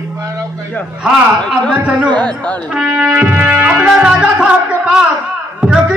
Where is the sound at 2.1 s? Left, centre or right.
Centre.